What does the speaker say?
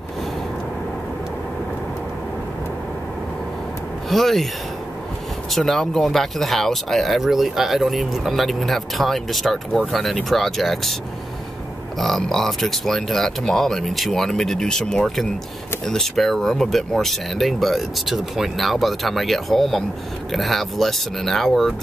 Hey. So now I'm going back to the house. I don't even, I'm not even gonna have time to start to work on any projects. I'll have to explain that to Mom. I mean, she wanted me to do some work in the spare room, a bit more sanding, but it's to the point now, by the time I get home, I'm going to have less than an hour.